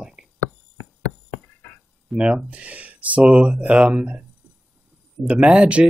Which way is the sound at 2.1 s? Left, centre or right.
Centre.